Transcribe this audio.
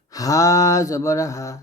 হা জবর হা।